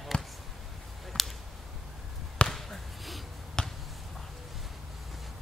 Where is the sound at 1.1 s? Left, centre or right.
Centre.